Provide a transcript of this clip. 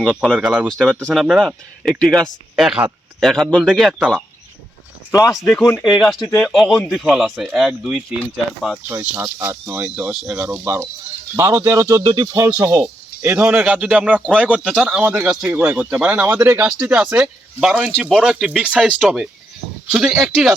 ফলের কালার বুঝতে পারতেছেন আপনারা? একটি গাছ এক হাত, এক হাত বলতে কি একতলা। প্লাস দেখুন এই গাছটিতে অগন্তি ফল আছে, 1 2 3 4 5 6 7 8 9 10 11 12, 12 13 14টি ফল সহ। এই ধরনের গাছ যদি আপনারা ক্রয় করতে চান আমাদের কাছ থেকে ক্রয় করতে পারেন। আমাদের এই গাছটিতে আছে 12 ইঞ্চি বড় একটি বিগ সাইজ টবে, শুধু একটি গাছ।